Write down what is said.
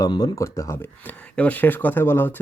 করতে হবে। এবার শেষ কথায় বলা হচ্ছে।